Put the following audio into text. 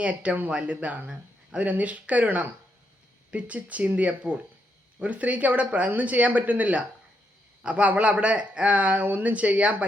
അങ്ങേയറ്റം വലുതാണ്. അതിനെ നിഷ്കരുണം പിച്ചി ചീന്തിയപ്പോൾ ഒരു സ്ത്രീക്ക് അവിടെ ഒന്നും ചെയ്യാൻ പറ്റുന്നില്ല. അപ്പോൾ അവളവിടെ ഒന്നും ചെയ്യാൻ.